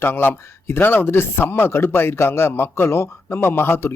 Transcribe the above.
இதனால வந்துட்டு செம்ம கடுப்பாயிருக்காங்க மக்களும் நம்ம மகாத்துடைய.